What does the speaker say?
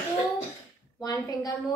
2, one finger move.